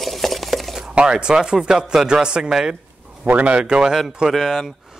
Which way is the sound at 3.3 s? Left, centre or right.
Right.